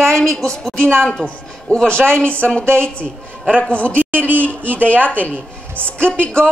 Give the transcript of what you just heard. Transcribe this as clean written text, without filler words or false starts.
Уважаеми господин Антов, уважаеми самодейци, ръководители и деятели, скъпи